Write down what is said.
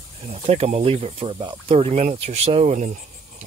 And I think I'm gonna leave it for about 30 minutes or so, and then